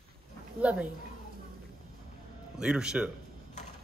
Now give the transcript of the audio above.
Loving. Leadership.